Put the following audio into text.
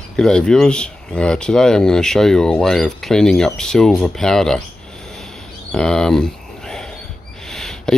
G'day viewers, today I'm going to show you a way of cleaning up silver powder. I